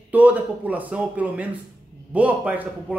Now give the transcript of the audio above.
Toda a população, ou pelo menos boa parte da população.